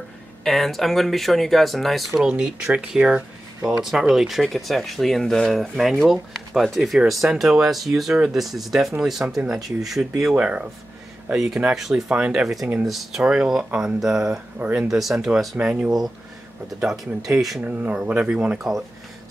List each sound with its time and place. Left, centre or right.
0.4 s speech: centre
2.3 s speech: centre
10.3 s speech: centre
11.3 s speech: centre
14.6 s speech: centre
14.9 s speech: centre
17.2 s speech: centre
17.6 s speech: centre